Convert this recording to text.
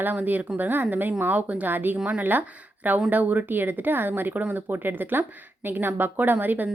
வந்து இருக்கும் பாருங்கள். அந்த மாதிரி மாவு கொஞ்சம் அதிகமாக நல்லா ரவுண்டாக உருட்டி எடுத்துகிட்டு அது மாதிரி கூட வந்து போட்டு எடுத்துக்கலாம். இன்றைக்கி நான் பக்கோடா மாதிரி வந்து.